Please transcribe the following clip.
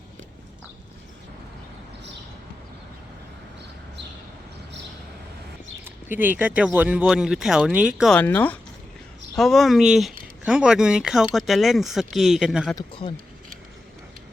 พี่นีก็จะวนๆอยู่แถวนี้ก่อนเนาะ เพราะว่ามีข้างบนนี้เขาก็จะเล่นสกีกันนะคะทุกคน